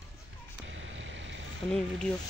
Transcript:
Funny video.